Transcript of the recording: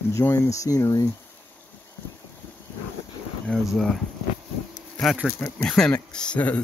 Enjoying the scenery, as Patrick McManix says.